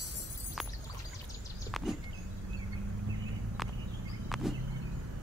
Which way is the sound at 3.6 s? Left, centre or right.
Centre.